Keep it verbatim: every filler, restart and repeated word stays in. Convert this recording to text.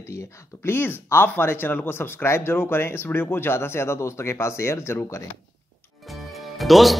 है। तो प्लीज़ आप हमारे चैनल को सब्सक्राइब जरूर करें, इस वीडियो को ज़्यादा से ज़्यादा दोस्तों के पास शेयर जरूर करें। दोस्तों।